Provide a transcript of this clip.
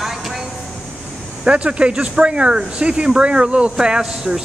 That's okay. Just bring her, see if you can bring her a little faster.